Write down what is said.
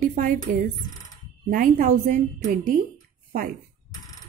5 is 9025.